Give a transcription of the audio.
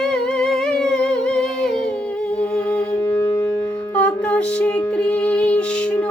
আকাশে কৃষ্ণ।